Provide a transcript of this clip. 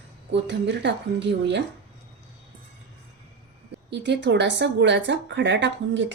कोथिंबीर टाकून घेऊया. इथे थोडासा गुळाचा खडा टाकून घेतला.